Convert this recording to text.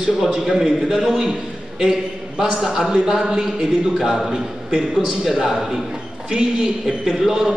Fisiologicamente da noi, e basta allevarli ed educarli per considerarli figli e per loro.